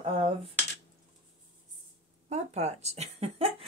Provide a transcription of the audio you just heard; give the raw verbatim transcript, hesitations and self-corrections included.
Of Mod Podge.